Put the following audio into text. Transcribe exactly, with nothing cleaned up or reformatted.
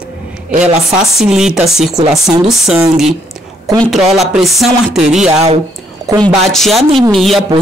Ela facilita a circulação do sangue, controla a pressão arterial, combate a anemia por